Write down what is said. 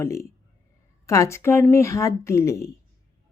কাজকর্মে হাত দিলেই।